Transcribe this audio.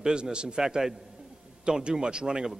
Business. In fact, I don't do much running of a